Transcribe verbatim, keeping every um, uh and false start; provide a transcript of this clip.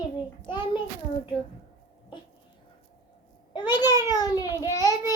Demir oldu. Evet, evet.